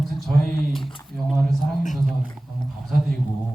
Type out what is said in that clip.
아무튼 저희 영화를 사랑해 주셔서 너무 감사드리고.